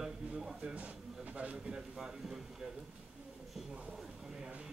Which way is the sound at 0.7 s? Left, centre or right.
Right.